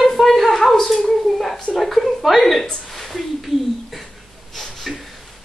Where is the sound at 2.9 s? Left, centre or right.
Centre.